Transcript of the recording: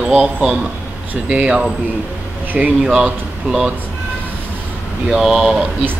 Welcome. Today I'll be showing you how to plot your